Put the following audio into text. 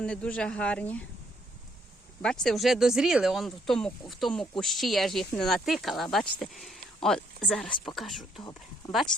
Вони дуже гарні. Бачите, вже дозріли, он в тому кущі, я ж їх не натикала, бачите? От, зараз покажу добре. Бачите?